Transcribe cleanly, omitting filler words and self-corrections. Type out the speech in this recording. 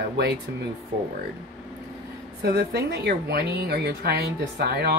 way to move forward. So the thing that you're wanting or you're trying to decide on.